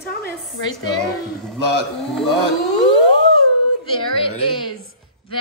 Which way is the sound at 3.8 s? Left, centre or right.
Centre.